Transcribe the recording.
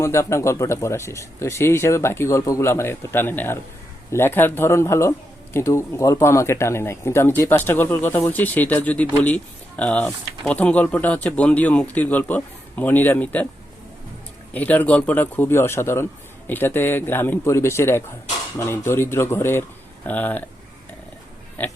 মধ্যে আপনার গল্পটা পড়া শেষ। তো সেই হিসাবে বাকি গল্পগুলো আমার এত টানে নাই। আর লেখার ধরন ভালো, কিন্তু গল্প আমাকে টানে নাই। কিন্তু আমি যে পাঁচটা গল্পের কথা বলছি সেটা যদি বলি, প্রথম গল্পটা হচ্ছে বন্দি ও মুক্তির গল্প, মনিরা মিতার। এটার গল্পটা খুবই অসাধারণ। এটাতে গ্রামীণ পরিবেশের এক মানে দরিদ্র ঘরের।